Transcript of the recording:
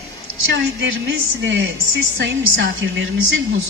Şahitlerimiz ve siz sayın misafirlerimizin huzurunda.